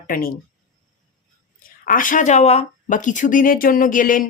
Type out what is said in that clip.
নেই। আসা যাওয়া বা কিছুদিনের জন্য গেলেন।